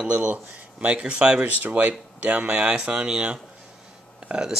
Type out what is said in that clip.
A little microfiber just to wipe down my iPhone, you know. The